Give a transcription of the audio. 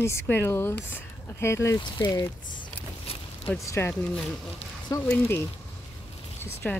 Squirrels. I've heard loads of birds, but it's driving me mental. It's not windy, it's just driving.